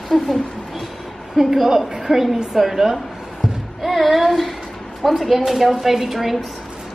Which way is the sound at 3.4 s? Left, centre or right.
Centre.